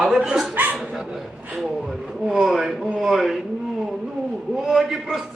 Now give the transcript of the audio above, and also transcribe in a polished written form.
Ви просто. Ой, ой, ой, ну, годі про.